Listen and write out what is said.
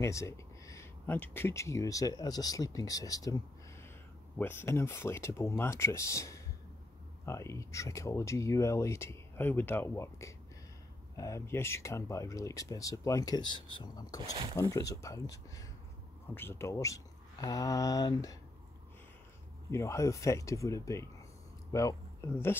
Is it? And could you use it as a sleeping system with an inflatable mattress, i.e. Trekology UL80? How would that work? Yes, you can buy really expensive blankets. Some of them cost hundreds of pounds, hundreds of dollars. And, you know, how effective would it be? Well, this